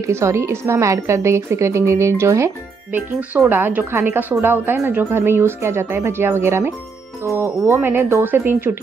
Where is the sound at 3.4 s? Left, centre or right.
Right.